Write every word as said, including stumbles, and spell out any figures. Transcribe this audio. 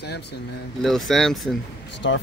Samson, man. Little Samson. Star.